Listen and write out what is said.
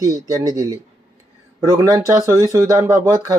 त्यांनी दिली. रुग्णांच्या सोयीसुविधांबाबत.